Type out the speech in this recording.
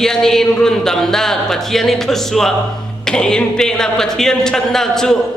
Pathian ih in rundamnak, Pathian ih thluasuah in peknak, Pathian ṭhatnak cu.